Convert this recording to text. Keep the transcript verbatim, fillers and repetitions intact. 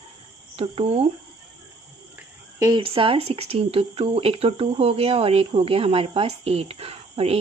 तो to eight are sixteen, तो to एक तो टू हो गया और एक हो गया हमारे पास एट, और एक।